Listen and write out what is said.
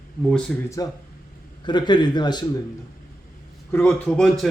모습이죠. 그렇게 reading하시면 됩니다. 그리고 두 번째.